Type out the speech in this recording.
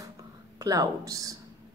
clouds.